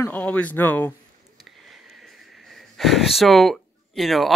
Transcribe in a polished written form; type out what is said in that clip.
Always know. So, you know,